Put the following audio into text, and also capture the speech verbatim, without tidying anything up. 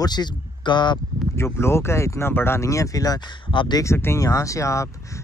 Overseas का जो block है इतना बड़ा नहीं है फ़िलहाल। आप देख सकते हैं यहाँ से आप।